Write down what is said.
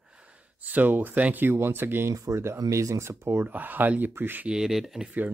So thank you once again for the amazing support. I highly appreciate it. And if you're